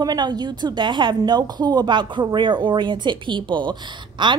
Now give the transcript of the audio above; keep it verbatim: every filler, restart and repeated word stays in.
Women on YouTube that have no clue about career-oriented people. I'm